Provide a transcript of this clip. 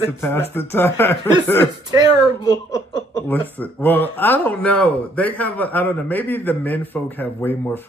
To pass the time. This is terrible. Listen, well, I don't know. They have I don't know. Maybe the men folk have way more